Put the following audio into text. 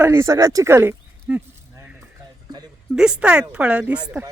आणि सगळं चिखल आहे. दिसतायत फळं, दिसत.